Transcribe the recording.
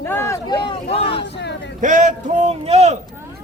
대통령!